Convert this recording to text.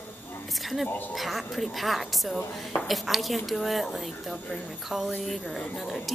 It's kind of packed, pretty packed, so if I can't do it, like, they'll bring my colleague or another.